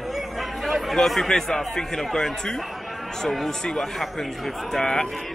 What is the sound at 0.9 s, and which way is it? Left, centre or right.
Speech, centre.